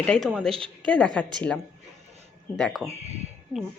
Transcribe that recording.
এটাই তোমাদেরকে দেখাচ্ছিলাম। দেখো।